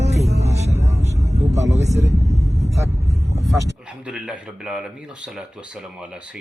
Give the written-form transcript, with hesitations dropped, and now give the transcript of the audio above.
মাশাআল্লাহ, মাশাআল্লাহ, খুব ভালো গেছে রে। থাক, ফার্স্ট। আলহামদুলিল্লাহ রবিল আলমিন, ওসলাত ওয়াসালাম আলা।